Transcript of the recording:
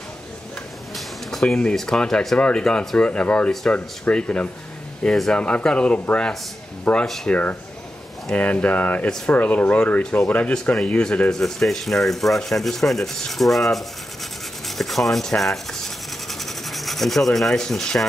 Clean these contacts. I've already gone through it and I've already started scraping them. I've got a little brass brush here, and it's for a little rotary tool, but I'm just going to use it as a stationary brush. I'm just going to scrub the contacts until they're nice and shiny.